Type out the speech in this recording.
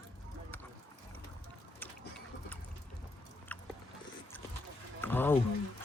ഔ.